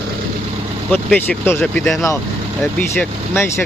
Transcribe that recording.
Подписчик теж підігнав більше, менше.